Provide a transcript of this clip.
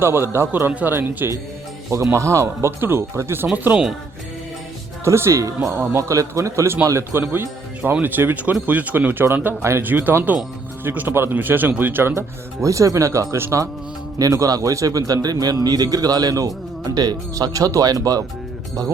అహ్మదాబాద్ ఠాకూర్ అన్సారాయి నుంచి ఒక మహాభక్తుడు ప్రతి సంవత్సరం తులసి మొక్కలు ఎత్తుకొని, తులసి మాలలు ఎత్తుకొని పోయి స్వామిని చేయించుకొని పూజించుకొని వచ్చాడంట. ఆయన జీవితాంతం శ్రీకృష్ణ పరమాత్మ విశేషంగా పూజించాడంట. వయసు అయిపోయినాక, కృష్ణ, నాకు వయసు అయిపోయింది తండ్రి, నేను నీ దగ్గరికి రాలేను అంటే సాక్షాత్తు ఆయన భగవంతుడు.